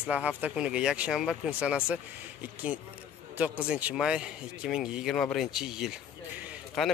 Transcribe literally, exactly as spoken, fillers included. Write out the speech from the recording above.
Hafta kuniga yakshanba, kun sanasi to'qqizinchi may ikki ming yigirma birinchi yil. Qani.